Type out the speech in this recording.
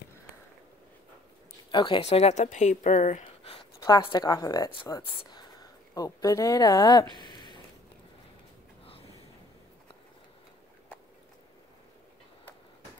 Okay, so I got the paper, the plastic off of it. So let's open it up.